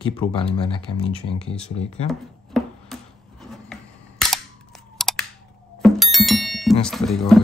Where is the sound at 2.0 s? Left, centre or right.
Centre.